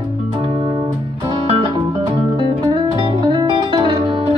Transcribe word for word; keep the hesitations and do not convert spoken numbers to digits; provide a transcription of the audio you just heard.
(no speech)